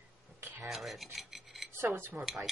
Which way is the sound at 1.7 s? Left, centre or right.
Right.